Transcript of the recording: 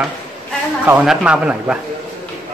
เขานัดมาวันไหนวะ